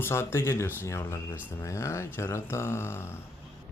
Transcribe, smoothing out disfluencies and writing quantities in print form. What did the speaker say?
Bu saatte geliyorsun yavruları beslemeye. Kerata.